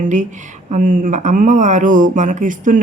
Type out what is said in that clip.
అమ్మవారు మనకు ఇస్తున్న.